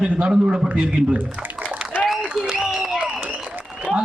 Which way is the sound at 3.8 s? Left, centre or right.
Right.